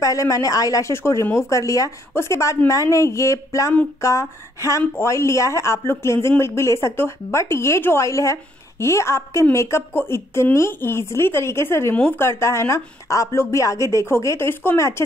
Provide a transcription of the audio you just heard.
पहले मैंने eye lashes को रिमूव कर लिया। उसके बाद मैंने ये प्लम का हेम्प ऑयल लिया है, आप लोग क्लींजिंग मिल्क भी ले सकते हो, बट ये जो ऑयल है ये आपके मेकअप को इतनी ईजिली तरीके से रिमूव करता है ना, आप लोग भी आगे देखोगे। तो इसको मैं अच्छे